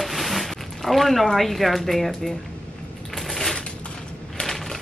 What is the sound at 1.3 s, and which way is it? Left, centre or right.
Speech, centre.